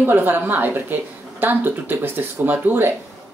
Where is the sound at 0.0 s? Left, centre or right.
Right.